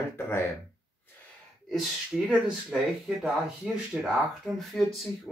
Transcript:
3. Es steht ja das gleiche da, hier steht 48.